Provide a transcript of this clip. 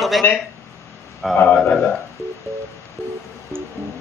Be. Ah, wala.